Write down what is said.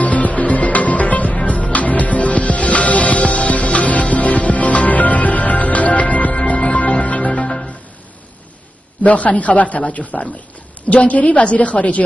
به آخرین خبر توجه فرمایید. جان کری، وزیر خارجه.